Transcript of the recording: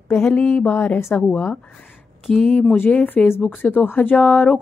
पहली बार ऐसा हुआ कि मुझे फेसबुक से तो हज़ारों।